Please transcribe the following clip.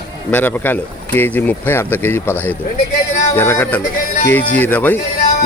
మిరపకాయలు కేజీ 30, అర్ధ కేజీ 15. ఎర్రగడ్డలు కేజీ 20.